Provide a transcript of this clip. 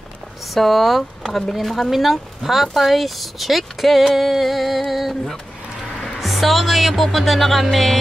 So, nakabili na kami ng Popeye's Chicken. Yep. So, ngayon pupunta na kami.